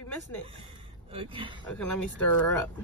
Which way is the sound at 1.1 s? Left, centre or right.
Centre.